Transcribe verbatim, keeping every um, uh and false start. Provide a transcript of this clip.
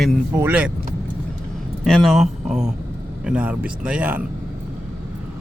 Pulit. Yan o. Oh, pinharvest na yan.